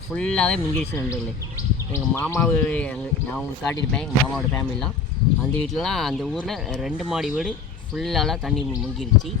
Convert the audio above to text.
ஃபுல்லாகவே முங்கிருச்சு நண்பர்களே. எங்கள் மாமா வீடு, நான் உங்களுக்கு காட்டியிருப்பேன், எங்கள் மாமாவோட ஃபேமிலிலாம் அந்த வீட்டிலலாம் அந்த ஊரில் 2 மாடி வீடு ஃபுல்லாலாம் தண்ணி முங்கிருச்சு.